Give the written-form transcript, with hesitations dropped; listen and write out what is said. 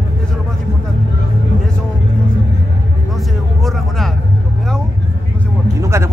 Eso es lo más importante. Y eso no se borra con nada. Lo que hago no se borra. Y nunca te